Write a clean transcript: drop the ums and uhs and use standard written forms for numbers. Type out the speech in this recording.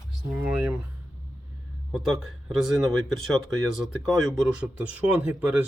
Знімаємо. Отак резиновою перчаткою я затикаю, беру, щоб то шланги.